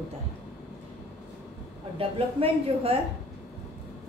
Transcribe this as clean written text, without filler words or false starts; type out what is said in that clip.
होता है। और डेवलपमेंट जो है।